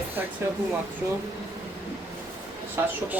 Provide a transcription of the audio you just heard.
থাকছে আপু মাত্র 700।